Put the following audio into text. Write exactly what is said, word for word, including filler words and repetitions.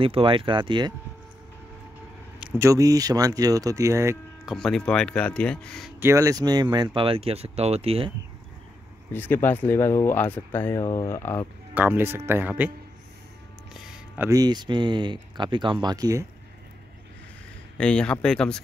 Provide कराती है। जो भी सामान की ज़रूरत होती है कंपनी प्रोवाइड कराती है। केवल इसमें मैन पावर की आवश्यकता होती है। जिसके पास लेबर हो वो आ सकता है और आप काम ले सकता है यहाँ पे। अभी इसमें काफ़ी काम बाकी है। यहाँ पे कम से।